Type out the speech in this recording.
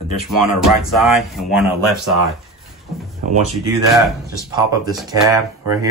There's one on the right side and one on the left side. And once you do that, just pop up this cap right here.